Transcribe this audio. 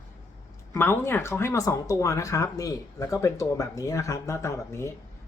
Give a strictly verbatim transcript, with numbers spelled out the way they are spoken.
เมาส์เนี่ยเขาให้มา สอง ตัวนะครับ นี่แล้วก็เป็นตัวแบบนี้นะครับ หน้าตาแบบนี้